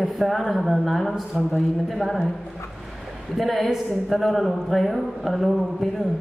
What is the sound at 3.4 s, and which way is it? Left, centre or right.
A woman's voice, centre.